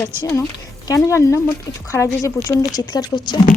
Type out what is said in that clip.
যাচ্ছে জানো, কেন জানি না, মোট একটু খারাপ হয়েছে, প্রচণ্ড চিৎকার করছে।